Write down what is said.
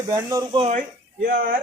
92 रुपये. यार.